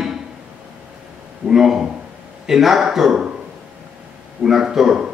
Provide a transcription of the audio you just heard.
Un ojo. An actor, un actor.